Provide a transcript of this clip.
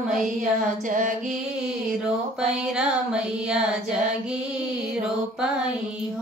मैया जगी रोपई रमैया जगी रोपई।